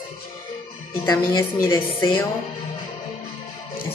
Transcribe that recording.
Y también es mi deseo.